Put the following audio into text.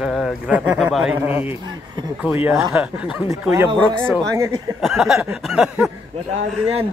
Grabe kabahay ni Kuya Brooks. Oh. Pangit. Mas yan.